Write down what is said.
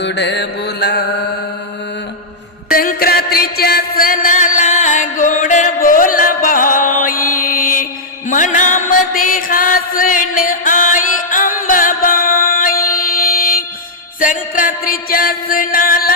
गोड बोला. संक्रांतीच्या सणाला गोड बोला बाई, मनामध्ये हासन आई अंबाबाई. संक्रांतीच्या सणाला.